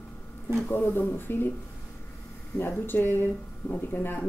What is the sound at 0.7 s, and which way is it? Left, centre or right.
Speech, left.